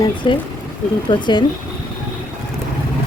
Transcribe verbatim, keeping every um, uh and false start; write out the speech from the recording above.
আছে দুটো চেন।